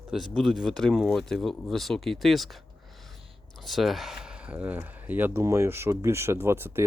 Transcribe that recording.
Тобто будуть витримувати високий тиск. Це, я думаю, що більше 20.